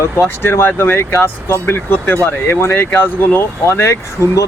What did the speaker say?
কষ্টের মাধ্যমে এই কাজ কমপ্লিট করতে পারে এবং এই কাজগুলো অনেক সুন্দর।